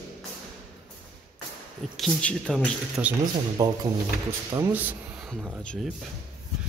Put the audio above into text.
Ikkinchi etajimiz, mana balkonini ko'rsatamiz. Mana ajoyib.